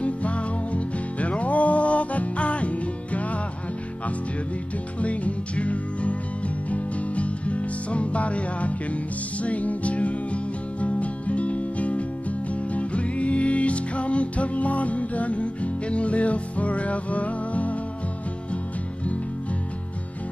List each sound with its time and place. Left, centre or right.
0.0 s music: left
5.0 s music: left